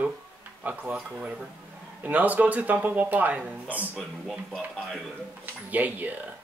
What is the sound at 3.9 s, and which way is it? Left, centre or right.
Speech, centre.